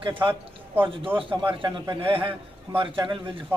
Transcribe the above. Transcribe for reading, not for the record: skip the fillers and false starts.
के साथ। और जो दोस्त हमारे चैनल पर नए हैं, हमारे चैनल विलेज।